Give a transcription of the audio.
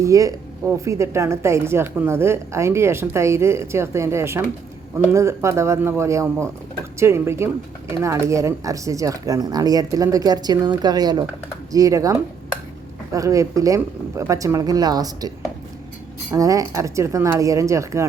തീ ഓഫ് ചെയ്തിട്ടാണ് തൈര് ചേർക്കുന്നത്. അതിന്റെ ശേഷം തൈര് ചേർത്തതിന് ശേഷം ഒന്ന് പത വന്ന പോലെ ആകുമ്പോൾ കുറച്ച് കഴിയുമ്പോഴേക്കും ഈ നാളികേരം അരച്ച് ചേർക്കുകയാണ്. നാളികേരത്തിൽ എന്തൊക്കെ അരച്ചതെന്ന് നിങ്ങൾക്കറിയാലോ. ജീരകം, കറിവേപ്പിലയും പച്ചമുളകും ലാസ്റ്റ്. അങ്ങനെ അരച്ചെടുത്ത നാളികേരം ചേർക്കുകയാണ്.